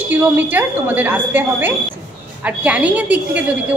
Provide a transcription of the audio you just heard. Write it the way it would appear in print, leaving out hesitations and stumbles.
Kilometre তোমাদের আসতে হবে। আর ক্যানিংয়ের দিক থেকে যদি কেউ